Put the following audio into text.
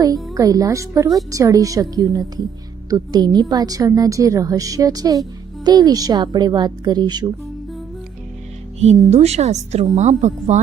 કૈલાશ પર્વત ચડી શક્યું નથી. તો તેની પાછળના જે રહસ્ય છે તે વિશે આપણે વાત કરીશું. હિન્દુ શાસ્ત્રોમાં ભગવાન